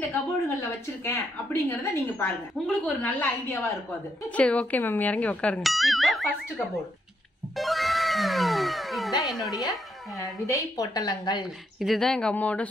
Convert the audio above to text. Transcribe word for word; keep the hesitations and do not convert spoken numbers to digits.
இந்த கபோர்டுகள்ல வச்சிருக்கேன் அப்படிங்கறத நீங்க பாருங்க. உங்களுக்கு ஒரு நல்ல ஐடியாவா இருக்கும் அது. சரி, ஓகே மேம், இறங்கி உட்காருங்க. இப்போ ஃபர்ஸ்ட் கபோர்டு இதுதான் என்னுடைய விதை பொட்டலங்கள். இதுதான் எங்க அம்மாவோட.